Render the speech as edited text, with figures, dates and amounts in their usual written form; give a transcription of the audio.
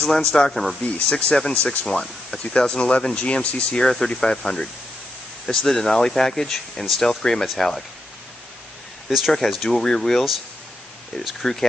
This is stock number B6761, a 2011 GMC Sierra 3500. This is the Denali package in stealth gray metallic. This truck has dual rear wheels. It is crew cab.